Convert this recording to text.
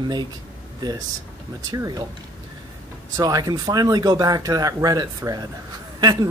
Make this material. So I can finally go back to that Reddit thread and